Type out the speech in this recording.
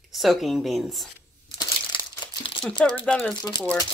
Soaking beans. I've never done this before.